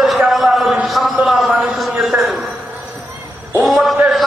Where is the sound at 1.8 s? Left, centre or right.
Centre.